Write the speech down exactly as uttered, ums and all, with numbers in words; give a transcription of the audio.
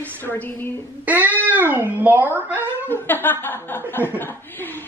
Store, do you need? Ew, Marvin!